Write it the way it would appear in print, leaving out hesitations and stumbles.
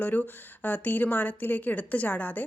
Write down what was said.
ഒരു തീരുമാനത്തിലേക്ക് എടുത്തു ചാടാതെ.